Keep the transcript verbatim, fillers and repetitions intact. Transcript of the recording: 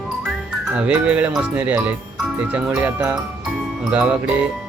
वेगवेगळ्या मशिनरी आल्या आहेत, त्याच्यामुळे आता गावाकडे.